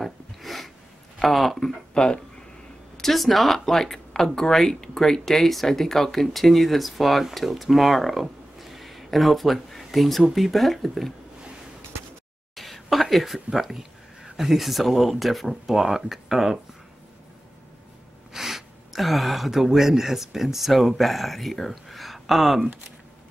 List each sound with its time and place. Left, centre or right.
0.0 s a sound: centre
1.2 s speech: centre
2.0 s speech: centre
3.0 s speech: centre
12.5 s speech: centre
18.3 s speech: centre